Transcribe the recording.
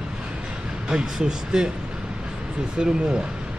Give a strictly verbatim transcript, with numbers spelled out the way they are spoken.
はい、そしてセルモア。